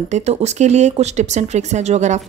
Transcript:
तो उसके लिए कुछ tips and tricks हैं जो अगर आप